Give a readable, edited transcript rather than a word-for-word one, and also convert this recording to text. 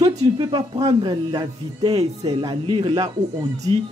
Toi, tu ne peux pas prendre la vitesse, la lire là où on dit.